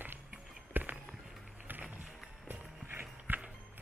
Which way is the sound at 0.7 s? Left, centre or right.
Right.